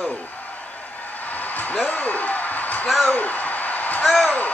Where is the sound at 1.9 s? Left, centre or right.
Left.